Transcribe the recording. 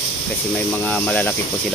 Kasi may mga malalaki po sila.